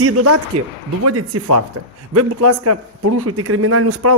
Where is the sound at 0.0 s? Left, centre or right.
Right.